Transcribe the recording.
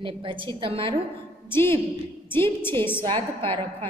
ને પછી તમારું જીભ. જીભ છે સ્વાદ પારખવાનું.